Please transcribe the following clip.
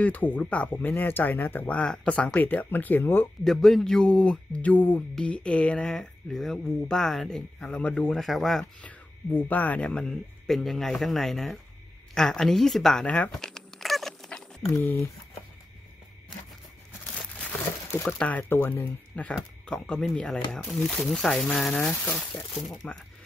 ถูกหรือเปล่าผมไม่แน่ใจนะ แต่ว่าภาษาอังกฤษเนี่ยมันเขียนว่า WUBA นะฮะหรือวูบ้านั่นเองเรามาดูนะครับว่า วูบ้าเนี่ยมันเป็นยังไงข้างในนะ อันนี้ 20 บาทนะครับ มี ตุ๊กตาตัวหนึ่งนะครับกล่องก็ไม่มีอะไรแล้ว มีถุงใส่มานะ ก็แกะถุงออกมา